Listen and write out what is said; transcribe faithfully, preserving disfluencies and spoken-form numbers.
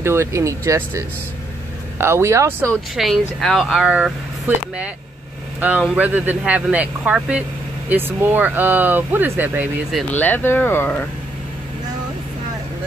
Do it any justice. Uh, we also changed out our foot mat. Um, rather than having that carpet, it's more of, what is that, baby? Is it leather or? No, it's not.